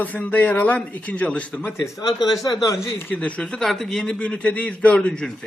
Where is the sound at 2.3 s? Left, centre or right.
Left.